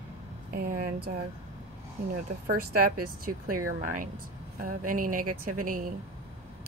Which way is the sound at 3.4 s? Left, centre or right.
Right.